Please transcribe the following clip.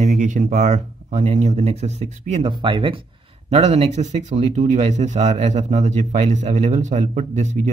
Navigation bar on any of the Nexus 6P and the 5X. Not on the Nexus 6, only two devices are as of now the zip file is available. So I'll put this video.